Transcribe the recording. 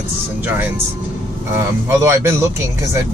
And Giants. Although I've been looking because I